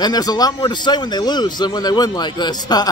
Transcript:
And there's a lot more to say when they lose than when they win like this.